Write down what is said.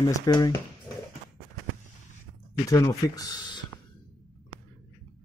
MS bearing, Eternal Fix.